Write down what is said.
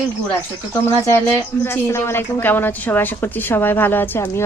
গুড় আছে, তো তোমরা চাইলে। আসসালামু আলাইকুম, কেমন আছো সবাই? আশা করছি সবাই ভালো আছে। আমিও।